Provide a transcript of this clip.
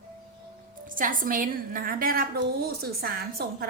Judgment นะคะได้รับรู้สื่อสารส่งพ